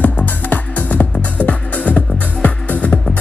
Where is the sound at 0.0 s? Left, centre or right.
Left.